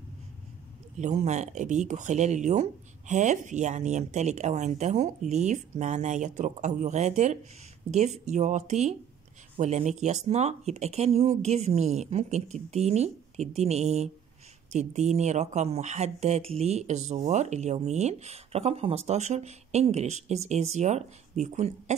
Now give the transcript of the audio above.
اللي هم بيجوا خلال اليوم. Have يعني يمتلك أو عنده، leave معناه يترك أو يغادر، give يعطي، ولا make يصنع؟ يبقى can you give me، ممكن تديني إيه؟ تديني رقم محدد للزوار اليوميين. رقم 15، English is easier بيكون.